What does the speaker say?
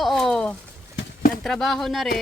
Oo. Nagtrabaho na rin.